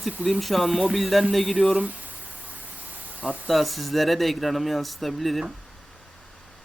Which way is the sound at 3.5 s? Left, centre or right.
Centre.